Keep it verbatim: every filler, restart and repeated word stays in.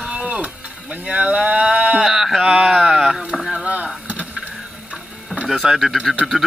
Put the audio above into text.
Menyala. Nah. Menyala. Udah saya.